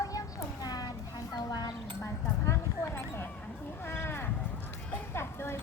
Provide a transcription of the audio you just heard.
เยี่ยมชมงานทานตะวันบานสะพรั่งทั่วระแหงครั้งที่ 5 ซึ่งจัดโดย